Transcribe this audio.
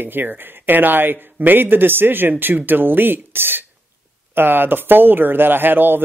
Here. And I made the decision to delete the folder that I had all